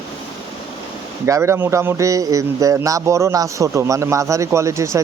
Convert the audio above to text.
গাভীটা মোটামুটি না বড় না ছোট, মানে মাঝারি কোয়ালিটির।